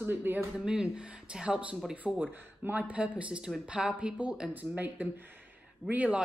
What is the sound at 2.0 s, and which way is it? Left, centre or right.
Speech, left.